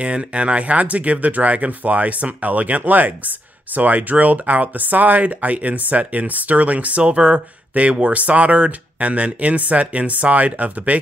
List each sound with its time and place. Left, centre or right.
0.0 s speech: right